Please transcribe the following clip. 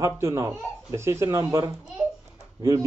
Have to know the season number will be.